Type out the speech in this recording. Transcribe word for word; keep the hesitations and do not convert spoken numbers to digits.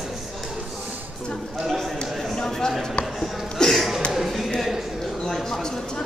No.